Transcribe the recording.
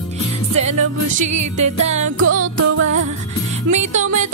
背伸びしてたことは認め。